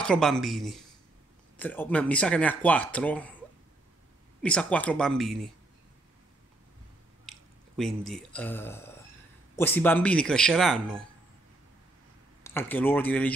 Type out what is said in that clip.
Bambini. Mi sa che ne ha quattro. Mi sa quattro bambini. Quindi questi bambini cresceranno, anche loro di religione.